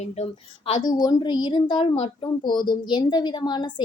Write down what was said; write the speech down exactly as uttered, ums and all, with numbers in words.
வேண்டும். அது ஒன்று இருந்தால் மட்டும் போதும், எந்த விதமான.